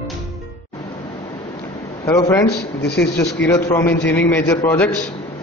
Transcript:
Hello friends, this is Jaskirat from Engineering Major Projects.